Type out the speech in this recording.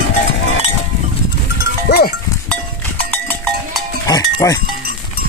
Vai, vai.